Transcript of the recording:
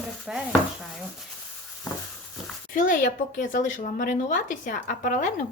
Перемішаю. Філе я поки залишила маринуватися, а паралельно